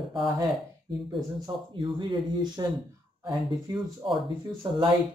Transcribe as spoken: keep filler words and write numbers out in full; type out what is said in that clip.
करता है in presence of U V radiation and diffuse और डिफ्यूज सनलाइट।